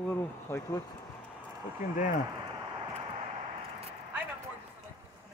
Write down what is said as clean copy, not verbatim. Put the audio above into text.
Little, like, looking down. I meant more just for like people.